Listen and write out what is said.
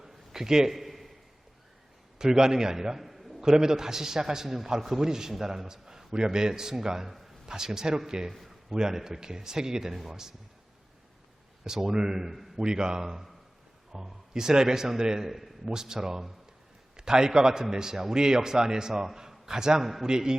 그게 불가능이 아니라 그럼에도 다시 시작할 수 있는 바로 그분이 주신다라는 것을 우리가 매 순간 다시금 새롭게 우리 안에 또 이렇게 새기게 되는 것 같습니다. 그래서 오늘 우리가 이스라엘 백성들의 모습처럼 다윗과 같은 메시아, 우리의 역사 안에서 가장 우리의